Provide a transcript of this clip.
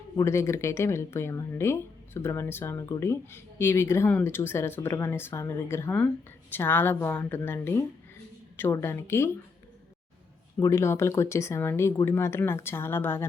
గుడి దగ్గరికి అయితే వెళ్ళిపోయామండి. సుబ్రహ్మణ్య స్వామి గుడి. ఈ విగ్రహం ఉంది చూసారా, సుబ్రహ్మణ్య స్వామి విగ్రహం చాలా బాగుంటుందండి చూడడానికి. గుడి లోపలికి వచ్చేసామండి. ఈ గుడి మాత్రం నాకు చాలా బాగా.